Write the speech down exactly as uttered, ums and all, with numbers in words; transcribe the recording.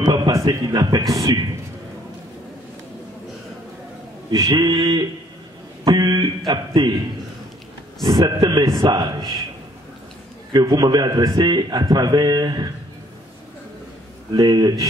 Pas passer inaperçu. J'ai pu capter certains messages que vous m'avez adressés à travers les.